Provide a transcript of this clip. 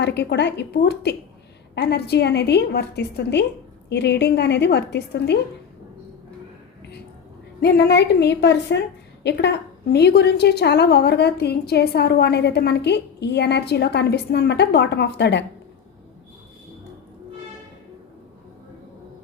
వారికి కూడా ఈ పూర్తి ఎనర్జీ అనేది వర్తిస్తుంది, ఈ రీడింగ్ అనేది వర్తిస్తుంది. నిన్న నైట్ మీ పర్సన్ ఇక్కడ మీ గురించి చాలా ఓవర్గా థింక్ చేశారు అనేది అయితే మనకి ఈ ఎనర్జీలో కనిపిస్తుంది అనమాట. Bottom of the deck.